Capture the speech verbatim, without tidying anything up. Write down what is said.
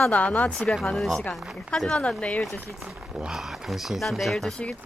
나나 집에 가는 어. 시간. 하지만 난 내일도 쉬지. 와, 당신이 난 내일도 쉬기.